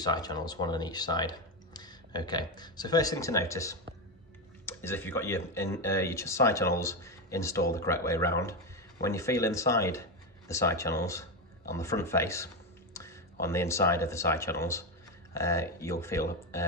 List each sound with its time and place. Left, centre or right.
0.0 s speech: centre